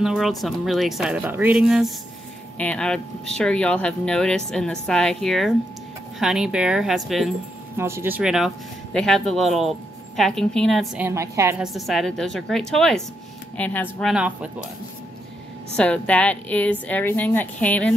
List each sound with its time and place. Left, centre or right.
0.0 s a woman's voice: centre
15.7 s a woman's voice: centre